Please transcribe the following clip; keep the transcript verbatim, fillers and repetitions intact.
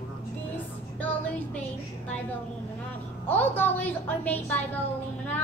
This dollar is made by the Illuminati. All dollars are made by the Illuminati.